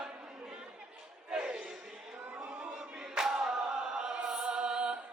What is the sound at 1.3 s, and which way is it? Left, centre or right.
Battle cry, right.